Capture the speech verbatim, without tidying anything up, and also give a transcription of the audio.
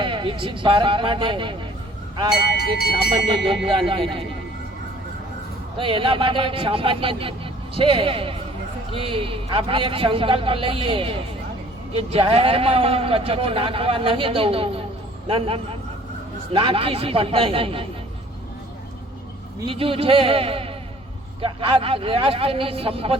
વિકસિત ભારત માટે આ એક સામાન્ય યોગદાન કરીએ. તો એના માટે એક સામાન્ય છે કે આપણે એક સંકલ્પ લઈએ કે જાહેરમાં હું કચરો નાખવા નહીં દઉં, ના નાખીશ પણ નહીં. બીજું છે કે આ રાષ્ટ્રની સંપત્તિ.